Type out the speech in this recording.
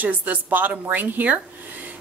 Is this bottom ring here.